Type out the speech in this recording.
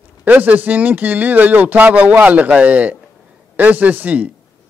SSC ninkii liidayow taada waa liqae SSC.